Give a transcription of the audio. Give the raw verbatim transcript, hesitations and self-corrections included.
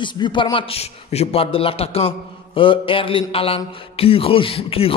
Six buts par match. Je parle de l'attaquant euh, Erling Haaland qui rejoue qui.